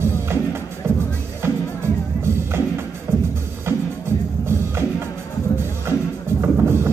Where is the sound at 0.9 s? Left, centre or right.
Right.